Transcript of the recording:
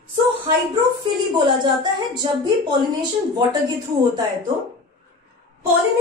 सो hydrophily बोला जाता है जब भी पॉलिनेशन वाटर के थ्रू होता है। तो पॉलिनेशन।